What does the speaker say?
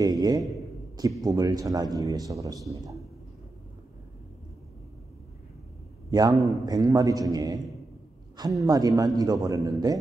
기쁨을 전하기 위해서 그렇습니다. 양 100마리 중에 한 마리만 잃어버렸는데.